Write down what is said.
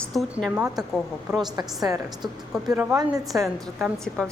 Тут нема такого, просто ксерокс. Тут копірувальний центр, там типа.